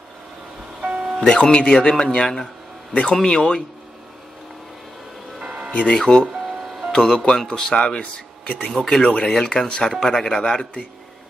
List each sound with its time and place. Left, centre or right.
0.7 s music: right
1.2 s speech: left
2.9 s speech: left
5.4 s music: right
5.7 s speech: left
5.9 s speech: centre
6.2 s music: centre
6.9 s speech: centre